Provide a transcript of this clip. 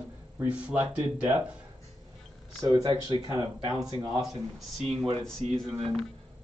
Reflected depth. So it's actually kind of bouncing off and seeing what it sees and then